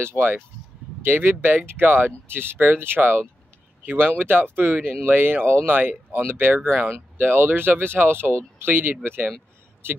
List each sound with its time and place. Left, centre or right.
0.0 s speech: right
1.0 s speech: right
6.9 s speech: right